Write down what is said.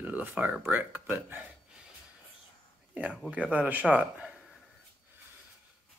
Into the fire brick, but yeah, we'll give that a shot.